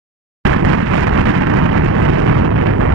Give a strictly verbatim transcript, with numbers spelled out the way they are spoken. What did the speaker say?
(no speech)